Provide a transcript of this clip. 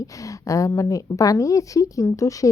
মানে বানিয়েছি, কিন্তু।